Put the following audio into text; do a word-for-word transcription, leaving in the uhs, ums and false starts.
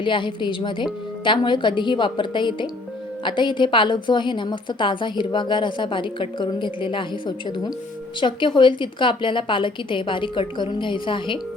आहे फ्रीजमध्ये, त्यामुळे कधीही वापरता येते. आता इथे पालक जो आहे ना मस्त ताजा हिरवागार असा बारीक कट करून घेतलेला आहे स्वच्छ धुवून. शक्य होईल तितका आपल्याला पालक इथे बारीक कट करून घ्यायचा आहे.